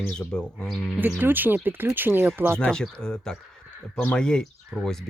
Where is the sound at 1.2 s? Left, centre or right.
Right.